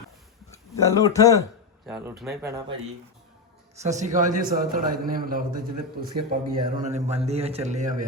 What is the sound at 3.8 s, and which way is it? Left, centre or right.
A man's voice, right.